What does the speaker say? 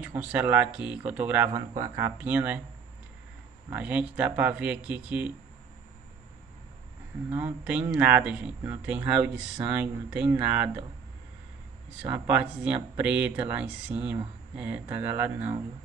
Com o celular aqui que eu tô gravando com a capinha, né? Mas, gente, dá pra ver aqui que não tem nada, gente. Não tem raio de sangue, não tem nada, ó. Isso é uma partezinha preta lá em cima. É, tá galado não, viu?